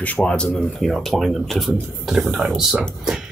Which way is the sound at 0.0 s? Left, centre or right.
Left.